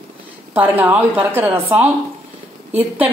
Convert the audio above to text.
பாருங்க, ஆவி பறக்கிற ரசம். இத்தனை.